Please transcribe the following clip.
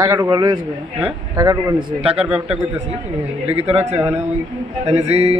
টাকা টুকা লইছে? হ্যাঁ। টাকা টুকা নিছে? টাকার ব্যাপারটা কইতেছি, লিখিত রাখছে। মানে ওই যে।